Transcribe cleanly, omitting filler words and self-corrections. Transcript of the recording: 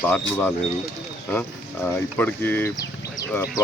ప్లాట్లు రాలేదు. ఇప్పటికీ.